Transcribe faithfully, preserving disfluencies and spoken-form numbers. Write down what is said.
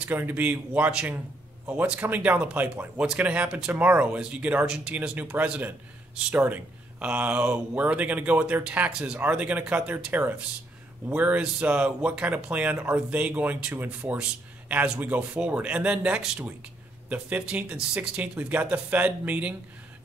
Going to be watching what's coming down the pipeline. What's gonna happen tomorrow as you get Argentina's new president starting? Uh, where are they gonna go with their taxes? Are they gonna cut their tariffs? Where is, uh, what kind of plan are they going to enforce as we go forward? And then next week, the fifteenth and sixteenth, we've got the Fed meeting.